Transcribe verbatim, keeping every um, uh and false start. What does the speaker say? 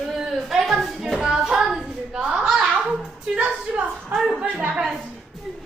빨간 의지 줄까? 파란 의지 줄까? 아, 아무 둘 다 주지 마. 아유, 빨리 나가야지.